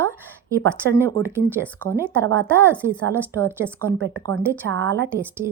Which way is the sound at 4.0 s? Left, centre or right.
Right.